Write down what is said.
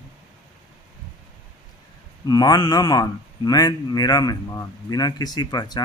मान न मान, मैं मेरा मेहमान, बिना किसी पहचान।